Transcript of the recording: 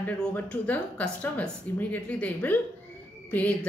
Over to the customers. Immediately they will pay.